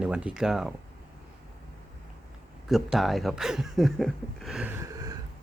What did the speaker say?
ในวันที่ 9 เกือบตายครับ